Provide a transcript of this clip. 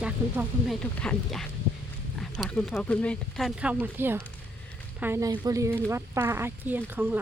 จากคุณพ่อคุณแม่ทุกท่านจ้ะ พาคุณพ่อคุณแม่ทุกท่านเข้ามาเที่ยว ภายในบริเวณวัดป่าอาเจียงของเรา